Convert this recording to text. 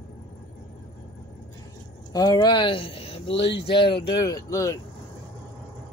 All right, I believe that'll do it. Look.